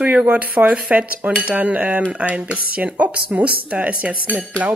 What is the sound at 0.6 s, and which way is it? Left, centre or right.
Speech, right.